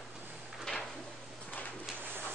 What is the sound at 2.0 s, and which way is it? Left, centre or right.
Pigeon, right.